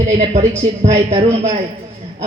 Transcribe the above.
લઈને પરીક્ષિતભાઈ, તરુણભાઈ.